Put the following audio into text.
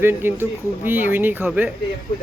কিন্তু খুবই ইউনিক হবে।